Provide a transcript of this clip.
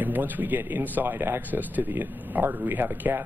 And once we get inside access to the artery, we have a catheter.